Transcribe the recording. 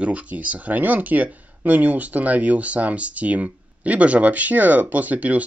игрушки и сохраненки, но не установил сам Steam. Либо же вообще после переустановки